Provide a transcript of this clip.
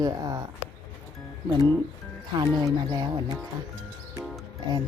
เหมือนทาเนยมาแล้วนะคะ And